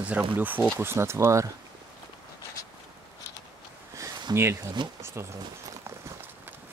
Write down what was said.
Зраблю фокус на твар. Нельга, ну што зробіш?